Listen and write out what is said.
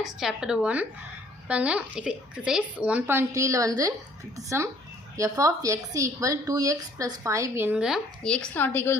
Chapter 1 பாருங்க. Exercise 1.3ல வந்து fifth sum, f of x equal 2x plus 5 என்க, X not equal.